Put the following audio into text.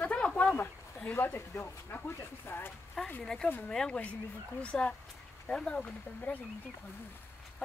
Nasema kwamba ningoje kidogo. Nakuja tu saa hii. Ah, ninajua mama yangu asinifukuza. Naomba kunipembeleza niingie kwa nyumba.